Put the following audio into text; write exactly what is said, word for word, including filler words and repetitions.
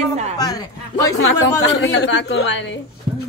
Compadre. Hoy sí vuelvo a dormir. Comadre.